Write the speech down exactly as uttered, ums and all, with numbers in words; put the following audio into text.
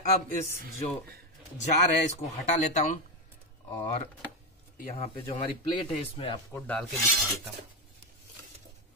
अब इस जो जार है इसको हटा लेता हूँ और यहाँ पे जो हमारी प्लेट है इसमें आपको डाल के दिखा देता हूँ।